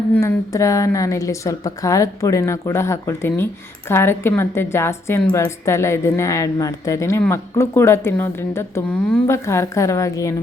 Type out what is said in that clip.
ನಂತರ ನಾನಿಲ್ಲಿ ಸ್ವಲ್ಪ ಖಾರದ ಪುಡಿನ ಕೂಡ ಹಾಕ್ಕೊಳ್ತೀನಿ. ಖಾರಕ್ಕೆ ಮತ್ತೆ ಜಾಸ್ತಿ ಏನು ಬಳಸ್ತಾ ಇಲ್ಲ, ಇದನ್ನೇ ಆ್ಯಡ್ ಮಾಡ್ತಾಯಿದ್ದೀನಿ. ಮಕ್ಕಳು ಕೂಡ ತಿನ್ನೋದ್ರಿಂದ ತುಂಬ ಖಾರ ಖಾರವಾಗಿ ಏನು.